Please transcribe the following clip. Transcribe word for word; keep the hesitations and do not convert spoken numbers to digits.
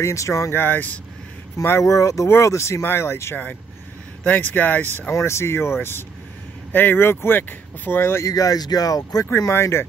And strong, guys. For my world, the world to see my light shine. Thanks, guys. I want to see yours. Hey, real quick, before I let you guys go, quick reminder.